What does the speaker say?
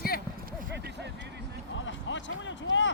아, 창훈이 형 좋아.